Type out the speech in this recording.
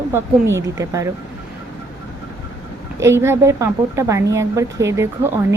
বা কমিয়ে দিতে পারো। এইভাবে পাঁপড়টা বানিয়ে একবার খেয়ে দেখো, অনেক।